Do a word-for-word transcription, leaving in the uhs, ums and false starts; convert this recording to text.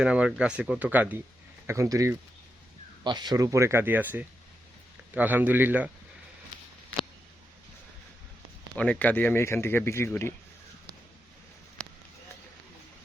আমার গাছে কত কাদি, এখন তুই পাঁচশোর উপরে কাদি আছে। তো আলহামদুলিল্লাহ অনেক কাদি আমি এখান থেকে বিক্রি করি।